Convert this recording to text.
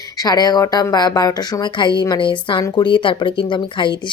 11:30 বা 12টার সময় খাইয়ে, মানে স্নান করিয়ে তারপরে কিন্তু আমি খাইয়ে দিই।